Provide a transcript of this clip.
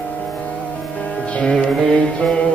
Journey.